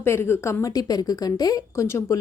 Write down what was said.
పెరుగు కమ్మటి పెరుగు కంటే కొంచెం.